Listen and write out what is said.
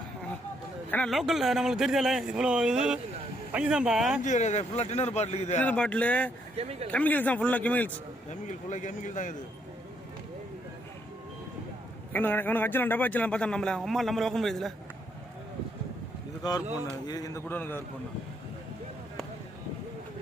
ஏன்னா லோக்கலில் நம்மளுக்கு தெரிஞ்சல இவ்வளோ இது பஞ்சு தான்ப்பா. அஞ்சு கிடையாது, ஃபுல்லாக டின்னர் பாட்டில் இது. சின்ன பாட்டிலு, கெமிக்கல்ஸ் தான், ஃபுல்லாக கெமிக்கல்ஸ். கெமிக்கல், ஃபுல்லாக கெமிக்கல் தான் இது. இவனுக்கு அச்சலாம் டப்பா அச்சலாம் பார்த்தா நம்மள அம்மா நம்மளை வைக்க முடியாதுல. இது கவர் பண்ணு, இது இந்த குடோனு கவர் பண்ணு.